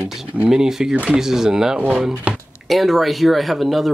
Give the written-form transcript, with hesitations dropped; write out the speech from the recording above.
Minifigure pieces in that one. And right here I have another